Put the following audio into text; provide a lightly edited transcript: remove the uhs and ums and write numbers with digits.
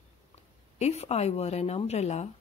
If I were an umbrella,